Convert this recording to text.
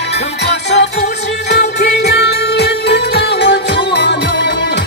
如果说不是老天让缘分把我捉弄。